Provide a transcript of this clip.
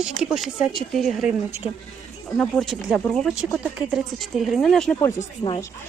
По 64 гривночки. Наборчик для бровочок отакий 34 гривні. Ну, я ж не пользуюсь, ти знаєш.